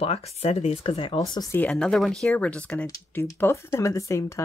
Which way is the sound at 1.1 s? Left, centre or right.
Left.